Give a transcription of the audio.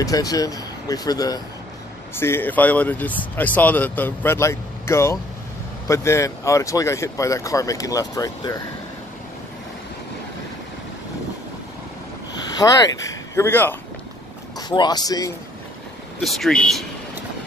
Attention, wait for the, see if I would have just, I saw the red light go, but then I would have totally got hit by that car making left right there. All right, here we go. Crossing the street.